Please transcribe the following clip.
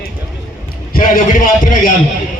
సరే, అది ఒకటి మాత్రమే కాదు.